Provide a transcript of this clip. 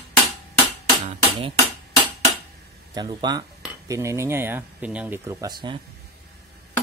Nah, ini jangan lupa pin ininya ya, pin yang dikerupasnya.